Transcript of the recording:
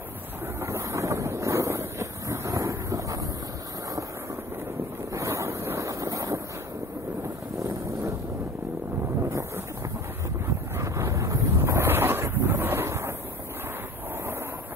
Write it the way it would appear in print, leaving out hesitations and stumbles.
(no speech)